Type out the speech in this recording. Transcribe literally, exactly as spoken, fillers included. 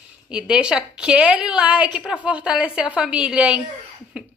E deixa aquele like pra fortalecer a família, hein?